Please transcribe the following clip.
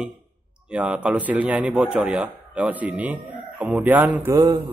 Ya, kalau sealnya ini bocor ya, lewat sini, kemudian ke